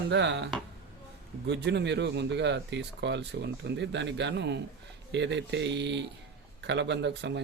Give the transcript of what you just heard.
గుజ్జును మీరు ముందుగా తీసుకోవాల్సి ఉంటుంది. దానికి గాను ఏదైతే ఈ కలబందకు సంబంధించి.